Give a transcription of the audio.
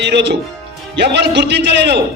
ఈరోజు ఎవరు గుర్తించలేదు.